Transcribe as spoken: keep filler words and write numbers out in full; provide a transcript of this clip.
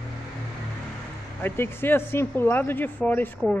Aí tem que ser assim, pro lado de fora esse concho.